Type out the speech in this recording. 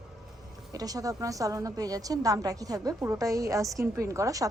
এটার সাথে আপনারা সালোয়ার পেয়ে যাচ্ছেন, দামটা একই থাকবে, পুরোটাই স্ক্রিন প্রিন্ট করা।